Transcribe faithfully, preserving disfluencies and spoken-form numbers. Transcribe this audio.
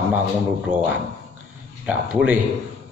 Ngono doang. Tidak boleh.